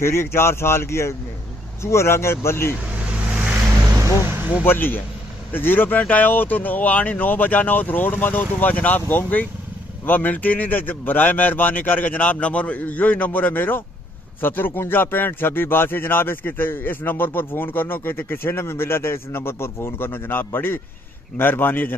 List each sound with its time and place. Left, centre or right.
0.0 s speech: left
3.3 s vehicle: right
4.6 s speech: left